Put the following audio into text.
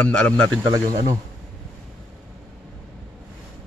Alam natin talagang ano.